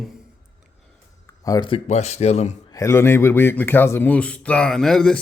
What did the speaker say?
Artık başlayalım. Hello Neighbor bıyıklı Kazım Usta neredesin?